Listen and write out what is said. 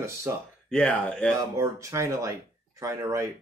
Suck. Yeah. Or trying to write.